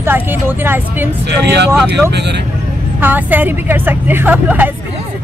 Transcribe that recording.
ताकि 2-3 आइसक्रीम्स जो है वो आप लोग हाँ सहरी भी कर सकते हैं आप लोग आइसक्रीम।